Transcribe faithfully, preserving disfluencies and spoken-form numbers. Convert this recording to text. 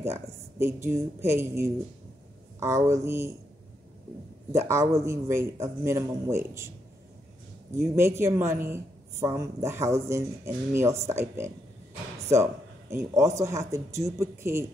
Guys, they do pay you hourly, the hourly rate of minimum wage. You make your money from the housing and meal stipend. So, and you also have to duplicate.